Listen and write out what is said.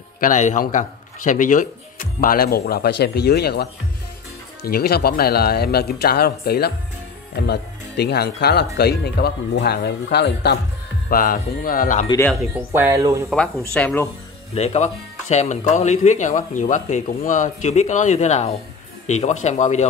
Cái này thì không cần xem phía dưới, 301 là phải xem phía dưới nha các bác. Thì những cái sản phẩm này là em kiểm tra hết rồi, kỹ lắm. Em là tuyển hàng khá là kỹ nên các bác mình mua hàng em cũng khá là yên tâm. Và cũng làm video thì cũng que luôn cho các bác cùng xem luôn, để các bác xem mình có lý thuyết nha các bác. Nhiều bác thì cũng chưa biết nó như thế nào thì các bác xem qua video.